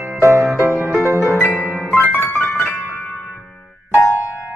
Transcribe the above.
(no speech)